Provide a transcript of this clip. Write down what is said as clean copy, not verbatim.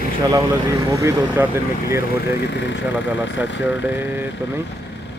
इंशाअल्लाह वो भी 2-4 दिन में क्लियर हो जाएगी। फिर इंशाअल्लाह ताला सैटरडे तो नहीं,